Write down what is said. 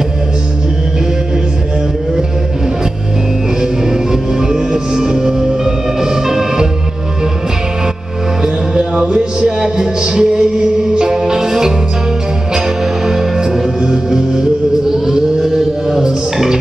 Gestures never, ever really stuck. And I wish I could change for the better, but I'll stay.